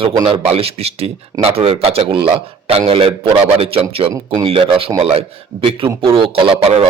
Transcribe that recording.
নেত্রকোনার বালিশ পিষ্টি, নাটোরের কাঁচাগোল্লা, টাঙ্গাইলের পোড়াবাড়ির চমচম, কুমিল্লার রসমালাই, বিক্রমপুর ও কলাপাড়ার।